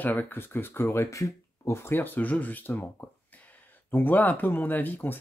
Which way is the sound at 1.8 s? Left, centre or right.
Left.